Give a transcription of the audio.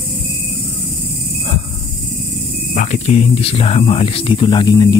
Bakit kaya hindi sila maalis dito, laging nandito?